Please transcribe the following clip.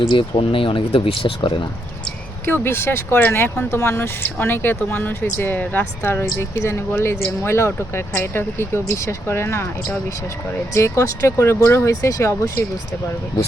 গিয়ে ফোন নেই, অনেকে তো বিশ্বাস করে না। কেউ বিশ্বাস করে না। এখন তো মানুষ, অনেকে তো মানুষ ওই যে রাস্তার ওই যে কি জানি বলে যে ময়লা অটোকায় খায়, এটা কি কেউ বিশ্বাস করে না? এটাও বিশ্বাস করে। যে কষ্ট করে বড় হয়েছে সে অবশ্যই বুঝতে পারবে।